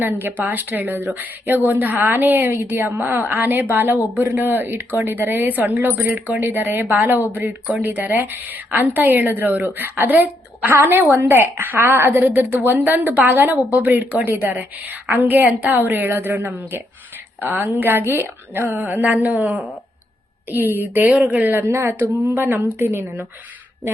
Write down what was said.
ನನಗೆ ಪಾಸ್ಟ್ರ್ ಹೇಳಿದ್ರು, ಇವಾಗ ಒಂದು ಆನೆ ಇದೆಯಮ್ಮ, ಆನೆ ಬಾಲ ಒಬ್ಬರನ್ನ ಇಟ್ಕೊಂಡಿದ್ದಾರೆ, ಸೊಂಡ್ಲೊಬ್ರು ಇಟ್ಕೊಂಡಿದ್ದಾರೆ, ಬಾಲ ಒಬ್ರು ಇಟ್ಕೊಂಡಿದ್ದಾರೆ ಅಂತ ಹೇಳಿದ್ರು ಅವರು. ಆದರೆ ಆನೆ ಒಂದೇ, ಅದರದ್ದು ಒಂದೊಂದು ಭಾಗನ ಒಬ್ಬೊಬ್ರು ಇಟ್ಕೊಂಡಿದ್ದಾರೆ ಹಂಗೆ ಅಂತ ಅವ್ರು ಹೇಳಿದ್ರು ನಮಗೆ. ಹಂಗಾಗಿ ನಾನು ಈ ದೇವರುಗಳನ್ನ ತುಂಬ ನಂಬ್ತೀನಿ ನಾನು.